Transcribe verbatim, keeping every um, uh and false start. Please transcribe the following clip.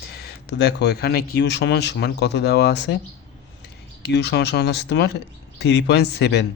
তো দেখো, এখানে কিউ সমান সমান কত দেওয়া আছে? কিউ সমান সমান হচ্ছে তোমার three point seven.